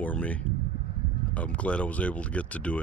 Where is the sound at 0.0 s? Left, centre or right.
Left.